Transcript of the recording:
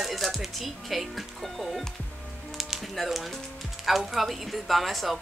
Is a petite cake cocoa. Another one. I will probably eat this by myself.